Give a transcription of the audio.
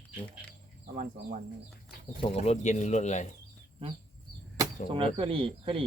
ประมาณ2 วันนี่แหละ มันส่งกับรถเย็นรถอะไร ส่ง ส่งแล้วเคอรี่เคอรี่